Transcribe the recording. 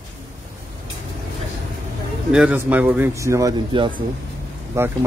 Mergem să mai vorbim cu cineva din piață. Dacă mai